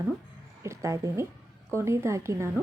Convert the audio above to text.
ನಾನು ಇಡ್ತಾಯಿದ್ದೀನಿ. ಕೊನೆಯದಾಗಿ ನಾನು.